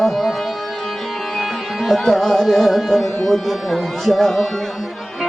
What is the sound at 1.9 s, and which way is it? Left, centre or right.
Music, centre.